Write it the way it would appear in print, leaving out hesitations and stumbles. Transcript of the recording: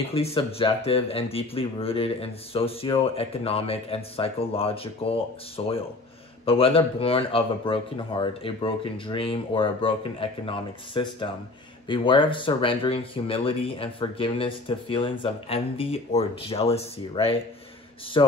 Uniquely subjective and deeply rooted in socioeconomic and psychological soil. But whether born of a broken heart, a broken dream, or a broken economic system, beware of surrendering humility and forgiveness to feelings of envy or jealousy, right? So